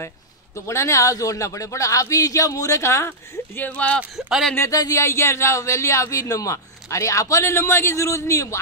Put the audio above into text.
तो वणा ने हाथ जोड़ना पड़े, पण आप ही क्या मूर्ख हाँ, ये अरे नेताजी आई गया साहब, पहले आप ही नमा। अरे आपने नमा की जरूरत नहीं।